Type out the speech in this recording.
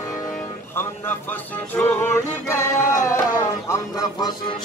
हम नफस छोड़ गया, हम नफस।